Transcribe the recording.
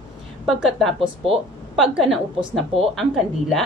Pagkatapos po, pagka naupos na po ang kandila,